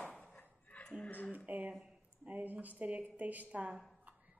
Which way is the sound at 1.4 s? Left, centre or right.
Right.